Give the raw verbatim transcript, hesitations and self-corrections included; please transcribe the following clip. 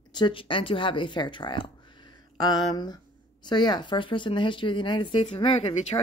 To, and to have a fair trial. Um, so yeah, first person in the history of the United States of America to be charged.